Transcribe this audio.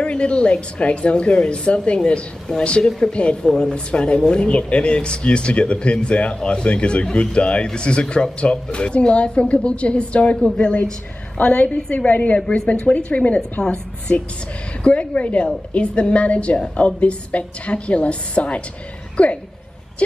Very little legs, Craig Zonker, is something that I should have prepared for on this Friday morning. Look, any excuse to get the pins out, I think, is a good day. This is a crop top. Live from Caboolture Historical Village on ABC Radio Brisbane, 23 minutes past 6. Greg Riedel is the manager of this spectacular site. Greg,